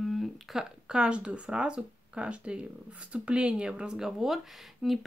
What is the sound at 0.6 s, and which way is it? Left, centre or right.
Speech, centre.